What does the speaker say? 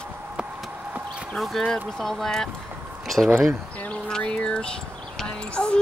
Real good with all that. It says right here. Handling her ears, face.